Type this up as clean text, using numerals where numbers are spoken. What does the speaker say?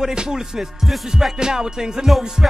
For their foolishness, disrespecting our things, and no respect.